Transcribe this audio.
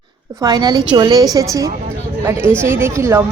Finally চলে এসেছি, but এসেই দেখি লম্বা।